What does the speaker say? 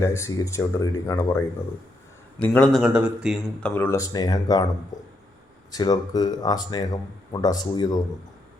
സ്വീകരിച്ചവരുടെ റീഡിംഗാണ് പറയുന്നത്. നിങ്ങളും നിങ്ങളുടെ വ്യക്തിയും തമ്മിലുള്ള സ്നേഹം കാണുമ്പോൾ ചിലർക്ക് ആ സ്നേഹം കൊണ്ട് അസൂയ തോന്നുന്നു.